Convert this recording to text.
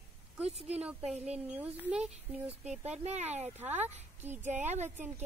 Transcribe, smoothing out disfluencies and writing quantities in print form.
कुछ दिनों पहले न्यूज़पेपर में आया था कि जया बच्चन के।